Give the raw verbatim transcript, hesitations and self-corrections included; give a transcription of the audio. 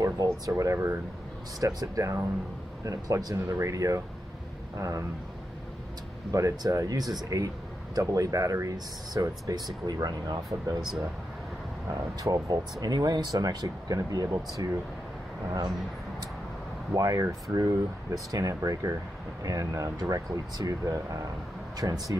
Volts or whatever, steps it down, and it plugs into the radio. Um, but it uh, uses eight double A batteries, so it's basically running off of those uh, uh, twelve volts anyway. So I'm actually gonna be able to um, wire through this ten amp breaker and uh, directly to the uh, transceiver.